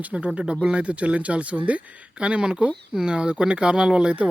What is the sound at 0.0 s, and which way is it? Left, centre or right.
Speech, right.